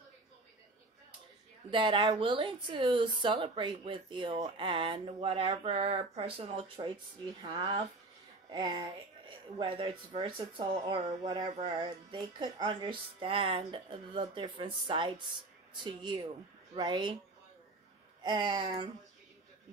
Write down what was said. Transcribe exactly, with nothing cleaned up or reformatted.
That are willing to celebrate with you and whatever personal traits you have, and whether it's versatile or whatever, they could understand the different sides to you, right? And